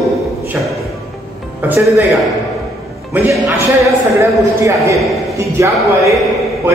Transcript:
शकते. लक्षात येत आहे का? म्हणजे अशा या सगळ्या गोष्टी आहेत की ज्याद्वारे.